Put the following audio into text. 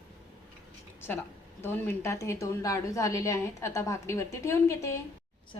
चला, 2 मिनिटात हे 2 लाडू झालेले आहेत. आता भाकरीवरती ठेवून घेते.